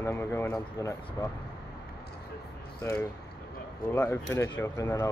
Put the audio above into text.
And then we're going on to the next spot. So we'll let him finish up and then I'll